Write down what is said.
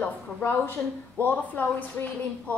Of corrosion. Water flow is really important.